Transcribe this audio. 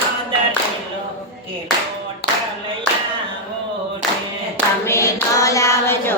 દરેલો કે લોટ લઈ આવો ને. તમે ન લાવજો.